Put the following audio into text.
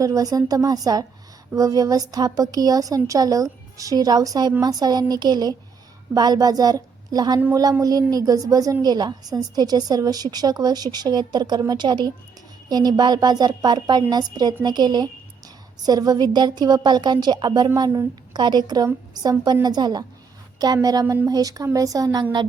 वसंत म्हासाळ व व्यवस्थापकीय संचालक श्री रावसाहेब म्हासाळ यांनी केले. बालबाजार लहान मुलामुलींनी गजबजून गेला. संस्थेचे सर्व शिक्षक व शिक्षकेतर कर्मचारी यांनी बालबाजार पार पाडण्यास प्रयत्न केले. सर्व विद्यार्थी व पालकांचे आभार मानून कार्यक्रम संपन्न झाला. कॅमेरामन महेश कांबळेसह नागनाथ.